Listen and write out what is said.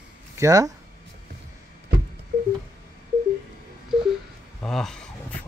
क्या?